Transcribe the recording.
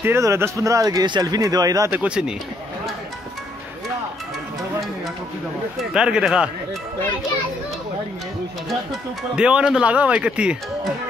तेरे तो 10-15 के सेल्फी नहीं दवाई तो कुछ नहीं। पैर के देखा देवानंद लगा भाई कत्ती।